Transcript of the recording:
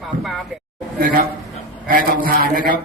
นะครับแพทองธารนะครับ